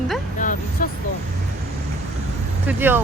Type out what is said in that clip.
야, 미쳤어. 드디어.